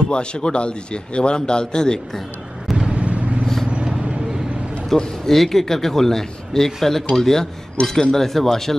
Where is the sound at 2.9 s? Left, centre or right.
Right.